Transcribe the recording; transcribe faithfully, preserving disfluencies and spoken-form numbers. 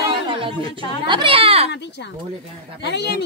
Apriya. Dale, Jenny.